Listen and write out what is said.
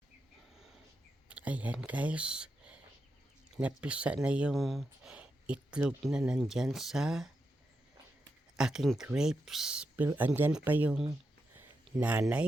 Ayan guys, napisa na yung itlog na nandyan sa aking grapes. Pero andyan pa yung nanay.